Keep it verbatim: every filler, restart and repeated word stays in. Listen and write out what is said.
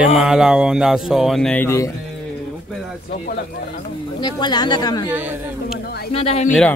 Qué mala onda son, Neidy. Un pedacito. ¿De cuál anda, cama? No andas en Mira.